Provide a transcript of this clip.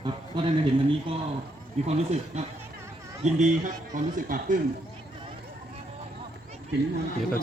ครับก็ได้มาเห็นวันนี้ก็มีความรู้สึกครับ ยินดีครับความรู้สึกปลาบปลื้ม เห็น นี่ก็